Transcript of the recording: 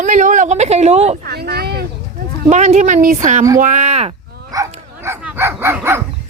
ไม่รู้เราก็ไม่เคยรู้ บ้านที่มันมีสามวา